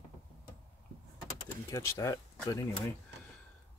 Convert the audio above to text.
Didn't catch that, but anyway.